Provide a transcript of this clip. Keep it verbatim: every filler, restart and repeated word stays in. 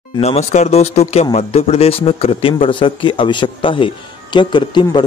नमस्कार दोस्तों, क्या मध्य प्रदेश में कृत्रिम वर्षा की आवश्यकता है? क्या कृत्रिम वर्षा?